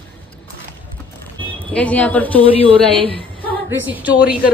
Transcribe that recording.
Guys यहाँ पर चोरी हो रहा है, ऋषि चोरी कर।